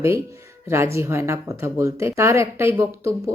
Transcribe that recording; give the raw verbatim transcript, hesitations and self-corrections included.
রাজি হয় না কথা বলতে। তার একটাই বক্তব্য।